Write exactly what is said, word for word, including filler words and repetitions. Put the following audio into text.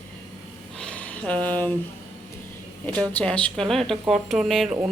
এটা হচ্ছে ash colour, এটা কটনের।